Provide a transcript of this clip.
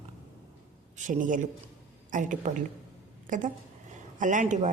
శనగలు, అరటిపళ్ళు కదా. అలాంటి.